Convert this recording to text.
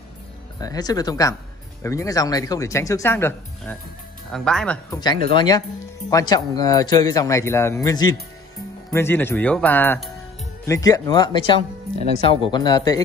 Đấy, hết sức là thông cảm, bởi vì những cái dòng này thì không thể tránh xước xác được. Đấy, hàng bãi mà không tránh được các bác nhé. Quan trọng chơi cái dòng này thì là nguyên zin, nguyên zin là chủ yếu và linh kiện đúng không ạ? Bên trong đằng sau của con TX.